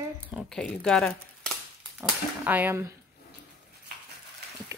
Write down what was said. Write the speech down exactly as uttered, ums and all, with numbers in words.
Okay, you gotta, okay, I am,